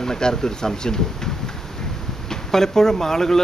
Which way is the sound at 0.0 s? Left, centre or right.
Centre.